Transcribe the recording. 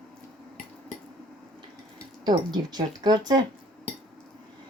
Так, дівчатка, це.